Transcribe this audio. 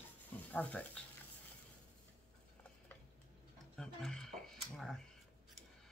Perfect.